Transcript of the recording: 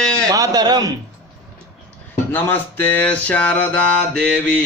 మాతరం. నమస్తే శారదా దేవి.